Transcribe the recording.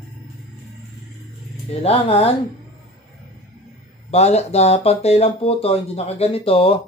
Kailangan, pantay lang po to, hindi nakaganito.